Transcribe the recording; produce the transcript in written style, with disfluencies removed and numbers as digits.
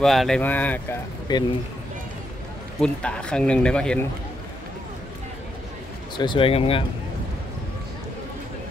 ວ່າໄດ້ມາກະເປັນບຸນຕາຄັ້ງໜຶ່ງ ໄດ້ມາເຫັນສວຍໆງາມໆ.